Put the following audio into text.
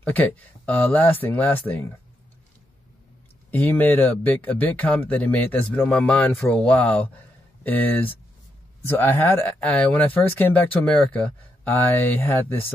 Okay, last thing. He made a big comment that he made that's been on my mind for a while is, so when I first came back to America, I had this